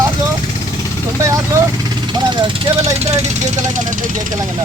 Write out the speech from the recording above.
96లో మన చేవెళ్ళ ఇంద్రారెడ్డి జై తెలంగాణ అంటే జై తెలంగాణ.